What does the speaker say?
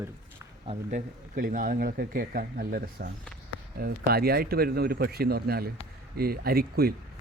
വരും. അതിന്റെ കിളിനാദങ്ങളൊക്കെ കേൾക്കാൻ നല്ല രസമാണ്. കാര്യമായിട്ട് വരുന്ന ഒരു പക്ഷി എന്ന് പറഞ്ഞാൽ ഈ അരിക്കുയിൽ.